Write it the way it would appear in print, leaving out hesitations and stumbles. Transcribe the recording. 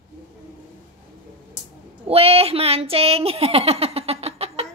Weh, mancing.